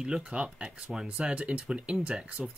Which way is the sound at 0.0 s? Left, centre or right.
Centre.